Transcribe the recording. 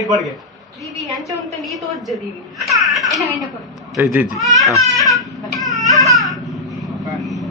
ದೀವಿ ಅಂಚ ಉಂಟು ನೀ ತೋಜ್ಜ ದೀವಿ. ಏ ಜಿ ಜಿ.